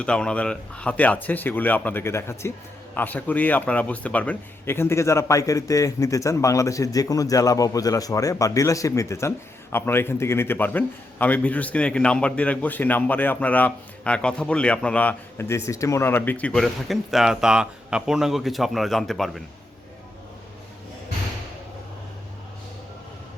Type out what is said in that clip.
জুতা ওনাদের হাতে আছে, সেগুলো আপনাদেরকে দেখাচ্ছি। আশা করি আপনারা বুঝতে পারবেন। এখান থেকে যারা পাইকারিতে নিতে চান, বাংলাদেশের যে কোনো জেলা বা উপজেলা শহরে বা ডিলারশিপ নিতে চান, আপনারা এখান থেকে নিতে পারবেন। আমি ভিডিও স্ক্রিনে একটি নাম্বার দিয়ে রাখবো, সেই নাম্বারে আপনারা কথা বললে আপনারা যে সিস্টেম ওনারা বিক্রি করে থাকেন তা পূর্ণাঙ্গ কিছু আপনারা জানতে পারবেন।